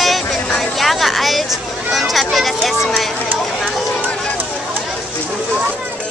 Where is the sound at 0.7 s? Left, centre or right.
Centre.